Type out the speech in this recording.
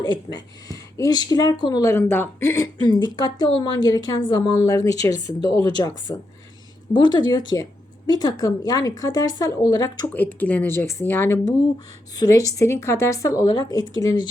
Etme. İlişkiler konularında dikkatli olman gereken zamanların içerisinde olacaksın. Burada diyor ki bir takım, yani kadersel olarak çok etkileneceksin. Yani bu süreç senin kadersel olarak etkilenecek.